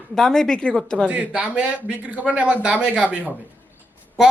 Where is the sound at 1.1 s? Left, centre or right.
Centre.